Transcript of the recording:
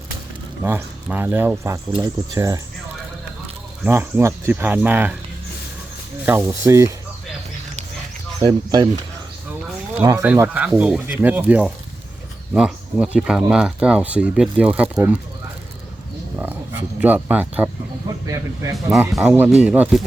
เนาะ มาแล้วฝากกดไลค์กดแชร์เนาะ งวดที่ผ่านมา 94 เต็มเต็มๆ เนาะ สำหรับปู่เม็ดเดียวเนาะ งวดที่ผ่านมา 94 เม็ดเดียวครับผม สุดยอดมากครับ เนาะ เอางวดนี้รอติด